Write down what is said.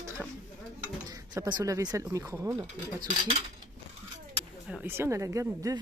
Ça passe au lave-vaisselle, au micro-ondes, il n'y a pas de souci. Alors ici, on a la gamme de